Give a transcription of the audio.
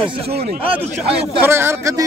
هادو الشحنة. قريعه القديمة.